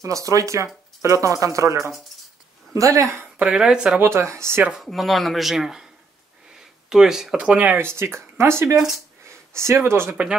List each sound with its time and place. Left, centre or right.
0.0 s speech: right
3.3 s speech: centre
4.0 s speech: right
4.8 s speech: centre
6.9 s speech: centre
7.3 s speech: centre
7.7 s speech: right
8.7 s speech: centre
9.2 s speech: right